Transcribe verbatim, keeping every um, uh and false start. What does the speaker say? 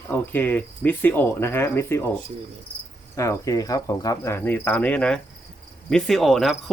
โอเคมิซิโอนะฮะมิซิโอ ชื่อนี้ อ่าโอเคครับของครับอ่านี่ตามนี้นะ มิซิโอนะครับ